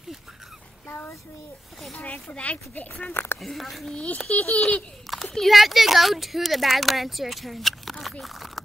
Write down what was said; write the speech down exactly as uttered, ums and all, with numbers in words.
That was we. Okay, can I have the bag to pick from? You have to go to the bag when it's your turn. I'll see.